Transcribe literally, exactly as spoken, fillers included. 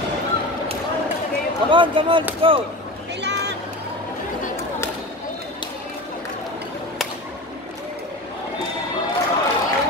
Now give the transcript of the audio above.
Come on, come on, let's go. Kailangan.